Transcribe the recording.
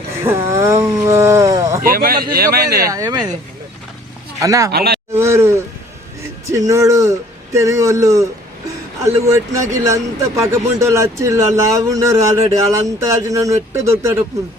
ఏమైంది? ఏమైంది అన్నా? అన్న. ఎవరు చిన్నోడు తెలుగు వాళ్ళు కొట్టినాక వీళ్ళంతా పక్క పొంటి వాళ్ళు వచ్చి వాళ్ళు లాగున్నారు ఆల్రెడీ. వాళ్ళంతా కలిసి నన్ను ఎట్టు దొరుకుతాడు.